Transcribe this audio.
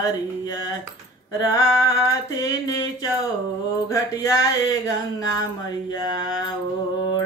रहथिन चौघटिया ए गंगा मैया।